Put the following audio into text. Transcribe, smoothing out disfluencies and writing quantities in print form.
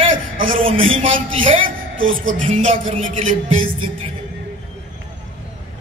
अगर वो नहीं मानती है तो उसको धंधा करने के लिए बेच देते हैं।